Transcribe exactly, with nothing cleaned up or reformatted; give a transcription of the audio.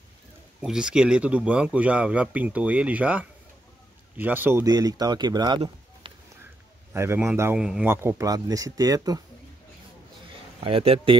Os esqueletos do banco já, já pintou ele já. Já soldei ele que tava quebrado. Aí vai mandar um, um acoplado nesse teto. Aí até terça.